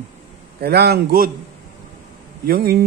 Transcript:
Kailangan good. Yung